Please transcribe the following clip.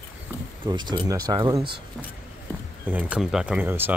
Goes to the Ness Islands and then comes back on the other side.